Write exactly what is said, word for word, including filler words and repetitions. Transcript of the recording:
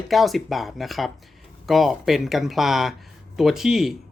เก้าสิบ บาทนะครับ ก็เป็นกันพลาตัวที่